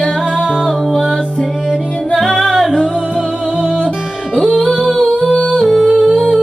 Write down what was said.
せになる。